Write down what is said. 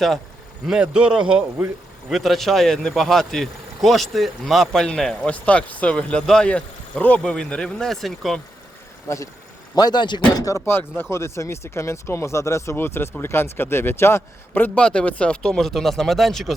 Недорого, витрачає небагаті кошти на пальне. Ось так все виглядає. Робить він рівнесенько. Значить, майданчик наш Карпак знаходиться в місті Кам'янському за адресою вулиця Республіканська, 9А. Придбати ви це авто можете у нас на майданчику.